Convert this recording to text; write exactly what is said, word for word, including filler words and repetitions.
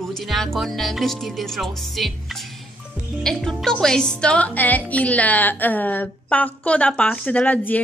Glutine con mirtilli rossi. E tutto questo è il eh, pacco da parte dell'azienda.